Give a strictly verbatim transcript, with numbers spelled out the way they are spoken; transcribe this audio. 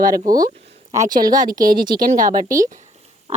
వరకు. యాక్చువల్గా అది కేజీ చికెన్ కాబట్టి.